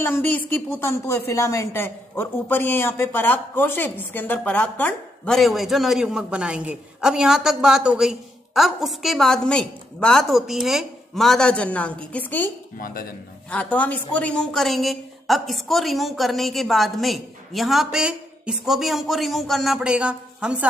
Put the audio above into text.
लंबी इसकी पुतंतु है, फिलामेंट है, और ऊपर ये यहाँ पे पराग कोश है जिसके अंदर परागकण भरे हुए जो नर युग्मक बनाएंगे। अब यहाँ तक बात हो गई। अब उसके बाद में बात होती है मादा जननांग की। किसकी? मादा जननांग। हाँ, तो हम इसको रिमूव करेंगे। अब इसको रिमूव करने के बाद में यहाँ पे इसको भी हमको रिमूव करना पड़ेगा। हम।